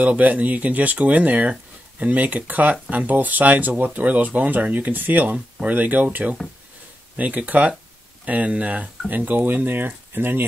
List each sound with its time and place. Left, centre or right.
0.0 s speech: right